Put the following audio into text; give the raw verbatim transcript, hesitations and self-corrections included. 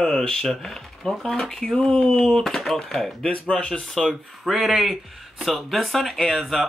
Look how cute. Okay, this brush is so pretty. So this one is uh,